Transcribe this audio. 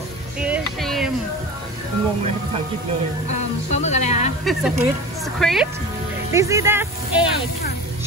พี่ชิม งงเลยภาษาอังกฤษเลย ปลาหมึกอะไรนะ Squid. Squid. This is the egg.